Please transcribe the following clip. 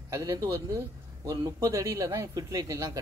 அதுலேருந்து வந்து ஒரு 30 அடியில் தான் ஃபிட் லைட் எல்லாம்.